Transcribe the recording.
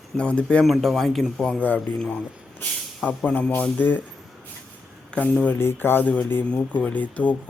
இந்த வந்து பேமெண்ட்டை வாங்கிக்கின்னு போங்க அப்படின்னுவாங்க. அப்போ நம்ம வந்து கண் வலி, காது வலி, மூக்கு வலி, தூக்கம்.